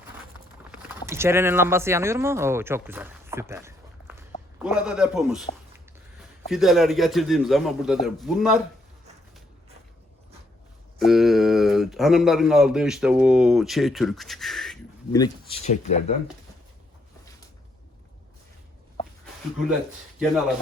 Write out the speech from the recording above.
İçerinin lambası yanıyor mu? Oo, çok güzel. Süper. Burada depomuz. Fideleri getirdiğim zaman burada da bunlar hanımların aldığı işte o şey türü küçük minik çiçeklerden. Sukulet genel adı.